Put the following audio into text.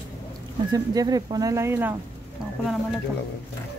Jeffrey, ponela ahí vamos a poner la maleta.